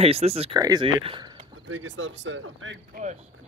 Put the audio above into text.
This is crazy. The biggest upset. A big push.